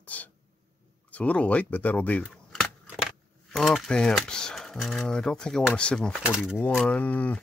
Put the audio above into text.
It's a little light, but that'll do. Op amps. I don't think I want a 741.